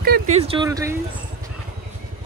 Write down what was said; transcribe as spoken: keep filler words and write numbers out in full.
Look at these jewelries.